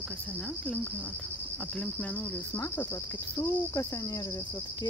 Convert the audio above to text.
Sukasi, ne, aplink, vat, aplink mėnulį. Jūs matot, vat, kaip sukasi energijos, vat.